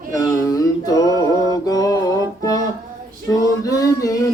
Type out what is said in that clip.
ఎంతో గొప్ప సుదిని.